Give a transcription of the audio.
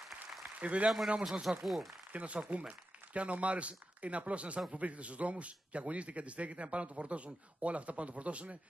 Η δουλειά μου είναι όμως να τους ακούω και να τους ακούμε. Και αν ο Μάριος είναι απλώς ένας άνθρωπος που βρίσκεται στους δρόμους και αγωνίζεται και αντιστέκεται, αν πάνε να το φορτώσουν όλα αυτά πάνε να το φορτώσουν.